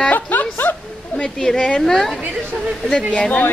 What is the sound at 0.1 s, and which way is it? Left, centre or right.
Snicker, left.